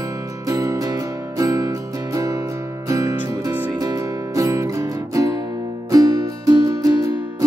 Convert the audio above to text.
A 2 with a C.